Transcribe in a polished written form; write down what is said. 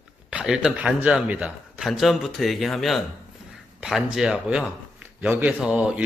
일단 반지하입니다. 단점부터 얘기하면 반지하고요. 역에서.